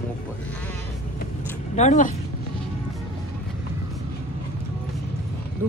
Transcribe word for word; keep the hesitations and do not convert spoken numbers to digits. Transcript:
ढडुवा।